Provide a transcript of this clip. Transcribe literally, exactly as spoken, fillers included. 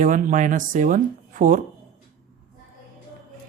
Seven minus seven four.